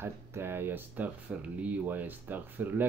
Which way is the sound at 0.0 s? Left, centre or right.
Right.